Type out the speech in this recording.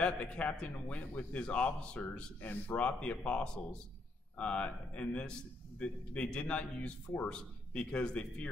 The captain went with his officers and brought the apostles, and they did not use force because they feared.